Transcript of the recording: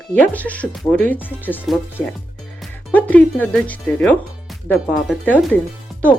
Як же ж утворюється число 5? Потрібно до 4 додати 1.